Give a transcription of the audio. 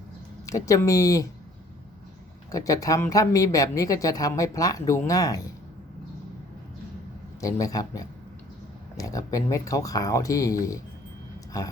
ก็จะทำถ้ามีแบบนี้ก็จะทำให้พระดูง่าย เห็นไหมครับเนี่ยก็เป็นเม็ดขาวๆที่